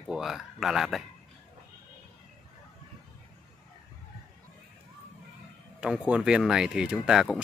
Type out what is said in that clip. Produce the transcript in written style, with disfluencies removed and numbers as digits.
Của Đà Lạt đây. Trong khuôn viên này thì chúng ta cũng